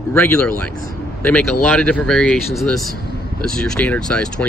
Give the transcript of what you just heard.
Regular length. They make a lot of different variations of this. This is your standard size, 20.